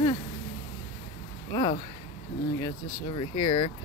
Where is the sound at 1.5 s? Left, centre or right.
Centre.